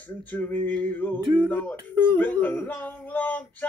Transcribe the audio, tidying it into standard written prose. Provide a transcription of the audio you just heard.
To me, oh Lord, it's been a long, long time.